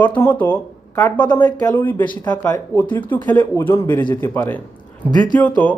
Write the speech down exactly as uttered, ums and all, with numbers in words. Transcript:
প্রথমত, কাঠবাদামে ক্যালোরি বেশি থাকায় অতিরিক্ত খেলে ওজন বেড়ে যেতে পারে। দ্বিতীয়ত।